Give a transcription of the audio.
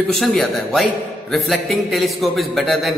Question भी आता है, why reflecting telescope is better than